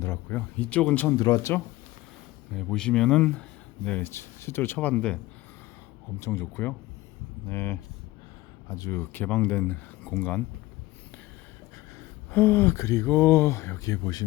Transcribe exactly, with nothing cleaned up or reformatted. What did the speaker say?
들어왔고요. 이쪽은 천 들어왔죠? 네, 보시면은 네, 실제로 쳐봤는데 엄청 좋고요. 네, 아주 개방된 공간. 아, 그리고 여기 보시면.